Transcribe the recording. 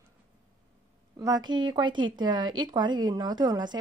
Và khi quay thịt ít quá thì nó thường là sẽ.